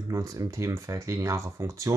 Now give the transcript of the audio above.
Uns im Themenfeld lineare Funktionen.